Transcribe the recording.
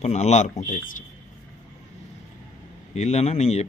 இப்போ நல்லாயிருக்கும் டேஸ்ட்டு. இல்லைன்னா நீங்கள்.